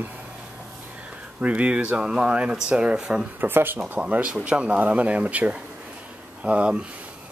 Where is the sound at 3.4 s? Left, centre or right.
Right.